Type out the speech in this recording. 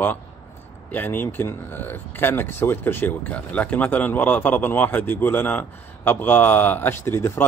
يعني يمكن كأنك سويت كل شيء وكالة. لكن مثلا فرضا واحد يقول أنا أبغى اشتري.